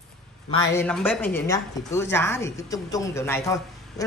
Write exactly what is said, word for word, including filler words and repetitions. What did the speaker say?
Mai lên năm bếp anh chị em nhá. Thì cứ giá thì cứ chung chung kiểu này thôi.